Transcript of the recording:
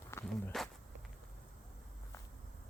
Dobra.